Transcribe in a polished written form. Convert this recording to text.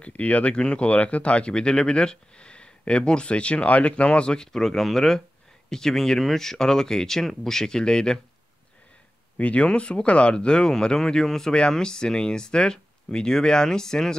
Ya da günlük olarak da takip edilebilir. Bursa için aylık namaz vakit programları 2023 Aralık ayı için bu şekildeydi. Videomuz bu kadardı. Umarım videomuzu beğenmişsinizdir. Videoyu beğendiyseniz